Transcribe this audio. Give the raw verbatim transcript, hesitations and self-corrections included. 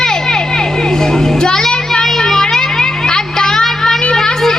জলের পানি মরে আর ডাঙার পানি ভাসে।